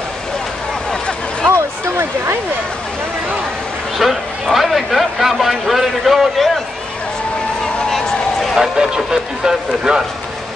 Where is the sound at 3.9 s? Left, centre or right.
Centre.